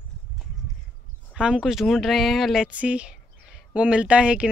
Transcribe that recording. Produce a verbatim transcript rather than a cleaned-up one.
हम कुछ ढूंढ रहे हैं, let's see वो मिलता है कि।